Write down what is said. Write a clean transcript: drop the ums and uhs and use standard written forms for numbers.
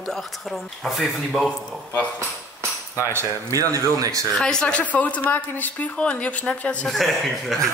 Op de achtergrond. Wat vind je van die boog, bro? Prachtig. Nice, hè? Milan die wil niks. Ga je straks een foto maken in de spiegel en die op Snapchat zetten? Nee.